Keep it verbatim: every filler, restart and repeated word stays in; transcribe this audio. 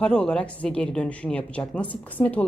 Para olarak size geri dönüşünü yapacak. Nasip kısmet olarak.